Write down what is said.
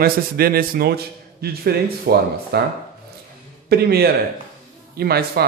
SSD nesse Note de diferentes formas, tá? Primeira e mais fácil.